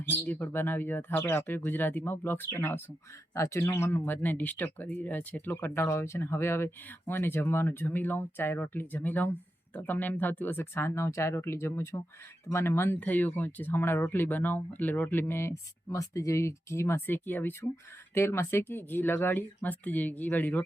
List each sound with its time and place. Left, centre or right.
0.3 s speech: centre